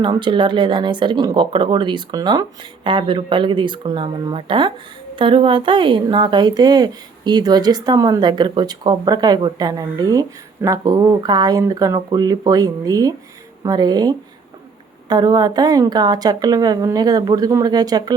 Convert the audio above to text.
చిల్లర లేదనేసరికి ఇంకొకటి కూడా తీసుకున్నాం, 50 రూపాయలకి తీసుకున్నాం అనమాట. తరువాత నాకైతే ఈ ధ్వజస్తంభం దగ్గరకు వచ్చి కొబ్బరికాయ కొట్టానండి. నాకు కాయ ఎందుకనో కుళ్ళిపోయింది. మరి తరువాత ఇంకా ఆ చెక్కలు అవి ఉన్నాయి కదా, బూడిద గుమ్మడికాయ చెక్కలు.